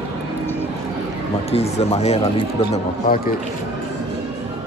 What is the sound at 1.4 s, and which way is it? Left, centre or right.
Speech, centre.